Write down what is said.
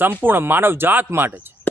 સંપૂર્ણ માનવજાત માટે છે.